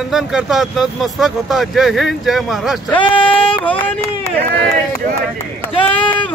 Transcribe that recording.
वंदन करतात, नतमस्तक होतात. जय हिंद, जय महाराष्ट्र. जय भवानी, जय.